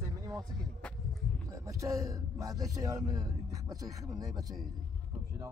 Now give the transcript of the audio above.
منی ما چه کنی؟ بچه مدرسه یار من، بچه خیلی نه بچه. خب.